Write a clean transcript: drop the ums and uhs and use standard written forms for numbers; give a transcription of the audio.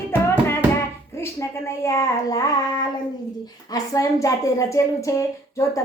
તો ના જાય. કૃષ્ણ કનૈયા લાલની. આ સ્વયં જાતે રચેલું છે. જો.